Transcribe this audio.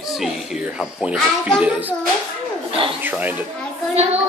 See here how pointed her feet is. I'm trying to.